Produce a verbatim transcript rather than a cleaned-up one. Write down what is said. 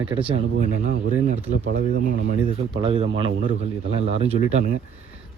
கிடைச்ச அனுபவம் என்னென்னா, ஒரே நேரத்தில் பலவிதமான மனிதர்கள், பலவிதமான உணர்வுகள். இதெல்லாம் எல்லாரும் சொல்லிட்டானுங்க.